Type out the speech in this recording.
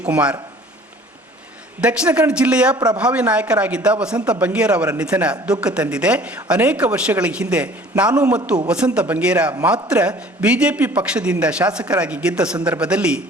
ಕುಮಾರ್. ದಕ್ಷಿಣ ಕನ್ನಡ ಜಿಲ್ಲೆಯ ಪ್ರಭಾವಿ ನಾಯಕರಾಗಿದ್ದ ವಸಂತ ಬಂಗೇರ ಅವರ ನಿಧನ ದುಃಖ ತಂದಿದೆ. ಅನೇಕ ವರ್ಷಗಳ ಹಿಂದೆ ನಾನು ಮತ್ತು ವಸಂತ ಬಂಗೇರ ಮಾತ್ರ ಬಿಜೆಪಿ ಪಕ್ಷದಿಂದ ಶಾಸಕರಾಗಿ ಗೆದ್ದ ಸಂದರ್ಭದಲ್ಲಿ.